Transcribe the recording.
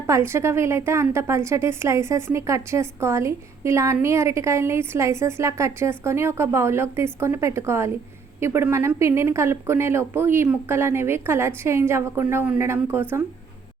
పల్చగా వీలైతే అంత పల్చటి స్లైసెస్ని కట్ చేసుకోవాలి. ఇలా అన్ని అరటికాయల్ని స్లైసెస్లా కట్ చేసుకొని ఒక బౌల్లోకి తీసుకొని పెట్టుకోవాలి. ఇప్పుడు మనం పిండిని కలుపుకునే లోపు ఈ ముక్కలు అనేవి కలర్ చేంజ్ అవ్వకుండా ఉండడం కోసం.